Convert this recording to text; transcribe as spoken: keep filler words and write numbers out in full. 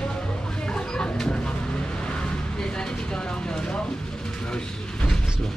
Biasanya didorong-dorong.